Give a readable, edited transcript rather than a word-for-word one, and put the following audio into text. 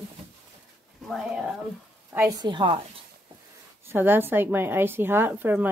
My Icy Hot. So that's like my Icy Hot for my.